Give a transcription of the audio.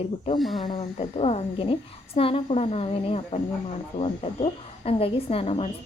ಬಿಟ್ಟು ಮಾಡುವಂಥದ್ದು. ಹಾಗೇನೆ ಸ್ನಾನ ಕೂಡ ನಾವೇ ಅಪ್ಪನಿಗೆ ಮಾಡಿಸುವಂಥದ್ದು. ಹಾಗಾಗಿ ಸ್ನಾನ ಮಾಡಿಸ್.